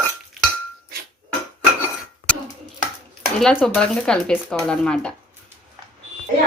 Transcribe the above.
ఇలా శుభ్రంగా కలిపేసుకోవాలన్నమాట.